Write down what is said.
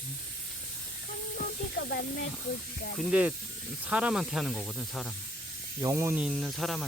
한국이가 만날 곳이가. 근데 사람한테 하는 거거든, 사람. 영혼이 있는 사람한테.